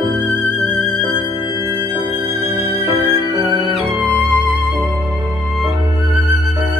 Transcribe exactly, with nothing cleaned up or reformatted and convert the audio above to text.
(no speech)